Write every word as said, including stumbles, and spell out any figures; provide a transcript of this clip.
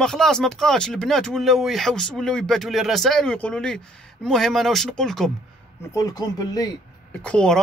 خلاص ما بقاتش. البنات ولاو يحوس، ولاو يبعثوا لي الرسائل ويقولوا لي. المهم أنا واش نقول لكم؟ نقول لكم باللي كورة.